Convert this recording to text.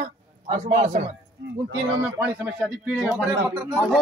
और बालसमंद, उन तीन गांव में पानी समस्या थी, पीने का पानी की।